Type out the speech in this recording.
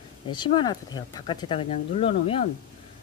네, 심어놔도 돼요. 바깥에다 그냥 눌러 놓으면.